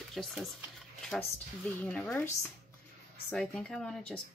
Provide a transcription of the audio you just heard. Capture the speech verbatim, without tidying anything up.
It just says trust the universe. So I think I wanna just